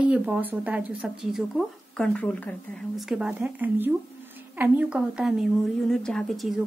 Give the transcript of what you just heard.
ये बॉस होता है जो सब चीज़ों को कंट्रोल करता है। उसके बाद है MU। MU का होता है मेमोरी यूनिट, जहाँ पे चीज़ों